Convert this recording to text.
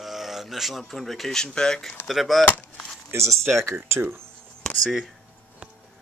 National Lampoon Vacation Pack that I bought is a stacker too. See?